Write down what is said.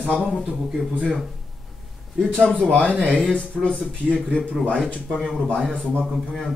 4번부터 볼게요. 보세요. 1차 함수 y는 ax 플러스 b의 그래프를 y축 방향으로 마이너스 5만큼 평행.